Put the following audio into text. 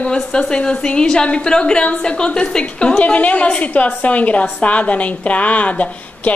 Algumas situações assim e já me programo se acontecer, o que que eu vou Não teve fazer? Nenhuma situação engraçada na entrada que